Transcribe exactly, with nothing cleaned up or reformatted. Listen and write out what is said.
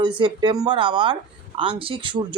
September আবার আংশিক সূর্য।